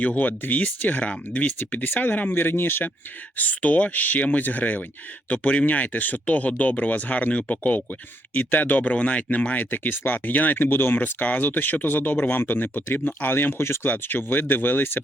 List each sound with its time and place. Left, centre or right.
0.2 s speech: left
2.3 s speech: left
3.3 s speech: left
9.7 s speech: left
11.0 s speech: left